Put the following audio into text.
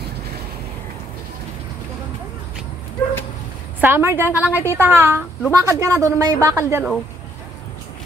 Summer, dyan ka lang kay tita ha. Lumakad ka na doon, may bakal dyan oh.